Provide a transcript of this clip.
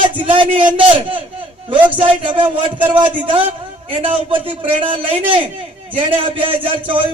જિલ્લાની અંદર લોકશાહી ઢબે વોટ કરવા દીધા, એના ઉપરથી પ્રેરણા લઈને જેણે આ 2024.